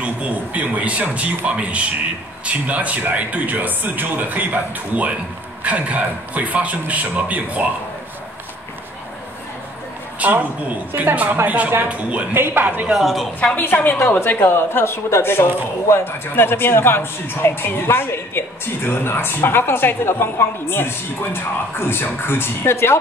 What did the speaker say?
录簿变为相机画面时，请拿起来对着四周的黑板图文，看看会发生什么变化。记录簿现在麻烦大家可以把这个墙壁上面都有这个特殊的这个图文，那这边的话，可以拉远一点，记得拿起，把它放在这个框框里面，仔细观察各项科技。那只要。